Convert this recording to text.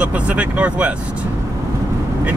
The Pacific Northwest. In